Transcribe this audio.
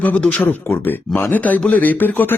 ভাবে দোষারোপ করবে। মানে তাই বলে রেপের কথা।